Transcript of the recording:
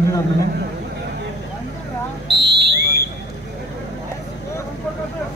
ಆದ್ಮೇಲೆ.